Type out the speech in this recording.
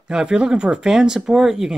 Now, if you're looking for fan support, you can